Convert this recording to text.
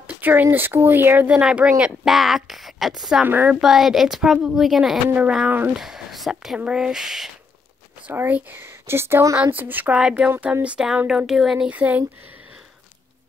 During the school year, then I bring it back at summer, but it's probably going to end around September-ish. Sorry. Just don't unsubscribe, don't thumbs down, don't do anything.